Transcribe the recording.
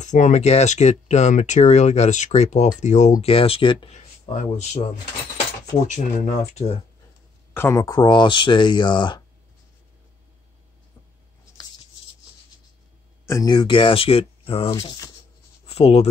Formagasket material. You got to scrape off the old gasket. I was fortunate enough to come across a new gasket full of